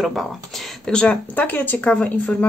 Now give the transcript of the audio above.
Robała. Także takie ciekawe informacje.